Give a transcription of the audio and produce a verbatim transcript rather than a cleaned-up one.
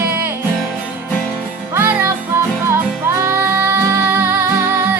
Para pa pa pa.